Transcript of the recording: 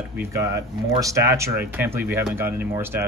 We've got more stature. I can't believe we haven't got any more stature.